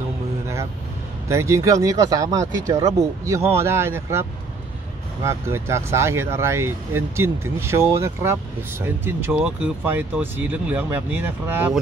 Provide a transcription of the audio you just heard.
มือนะครับ แต่จริงๆเครื่องนี้ก็สามารถที่จะระบุยี่ห้อได้นะครับ ว่าเกิดจากสาเหตุอะไร Engine ถึงโชว์นะครับ Engine โชว์ก็คือไฟตัวสีเหลืองๆแบบนี้นะครับ